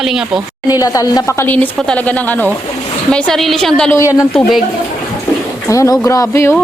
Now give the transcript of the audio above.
Kalinga po. Nila, napakalinis po talaga ng ano. May sarili siyang daluyan ng tubig. Ayan, oh, grabe oh.